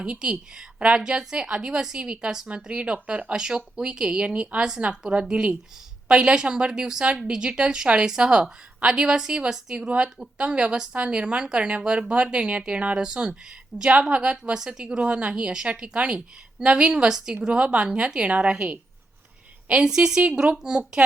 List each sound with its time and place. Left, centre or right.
0.0 s a woman's voice: centre
3.3 s a woman's voice: centre